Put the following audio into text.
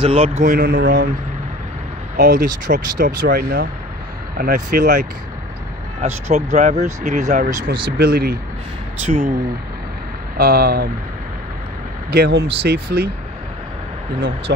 There's a lot going on around all these truck stops right now, and I feel like as truck drivers, it is our responsibility to get home safely, to